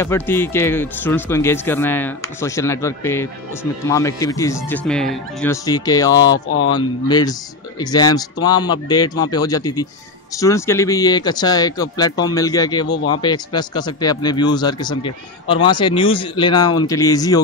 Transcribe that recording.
Effort थी कि students को एंगेज करना है सोशल नेटवर्क पे, उसमें तमाम एक्टिविटीज़ जिसमें यूनिवर्सिटी के of on mids exams तमाम अपडेट वहाँ पे हो जाती थी। स्टूडेंट्स के लिए भी ये एक अच्छा एक प्लेटफॉर्म मिल गया कि वो वहाँ पे एक्सप्रेस कर सकते हैं अपने व्यूज़ हर किस्म के, और वहाँ से न्यूज़ लेना उनके लिए ईजी हो।